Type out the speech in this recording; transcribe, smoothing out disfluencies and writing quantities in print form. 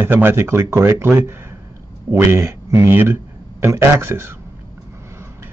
Mathematically correctly, we need an axis.